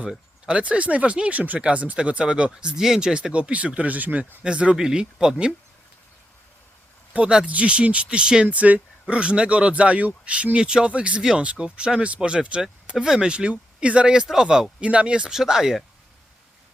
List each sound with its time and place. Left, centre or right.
0.0 s speech: right
1.3 s speech: right
4.4 s speech: right
7.3 s speech: centre
8.4 s speech: right
9.1 s speech: right
10.6 s speech: right
15.3 s speech: centre